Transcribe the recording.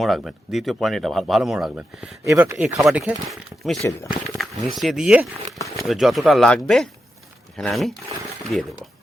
মনে রাখবেন, দ্বিতীয় পয়েন্ট এটা ভালো ভালো মনে রাখবেন। এবার এই খাবারটিকে মিশিয়ে দিলাম। মিশিয়ে দিয়ে এবার যতটা লাগবে এখানে আমি দিয়ে দেবো।